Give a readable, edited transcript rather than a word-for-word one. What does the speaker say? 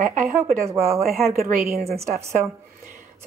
I hope it does well. It had good ratings and stuff. So.